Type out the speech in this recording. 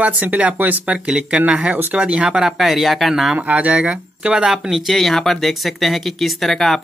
बाद सिंपली आपको इस पर क्लिक करना है। उसके बाद यहाँ पर आपका एरिया का नाम आ जाएगा। उसके बाद आप नीचे यहाँ पर देख सकते हैं कि किस तरह का।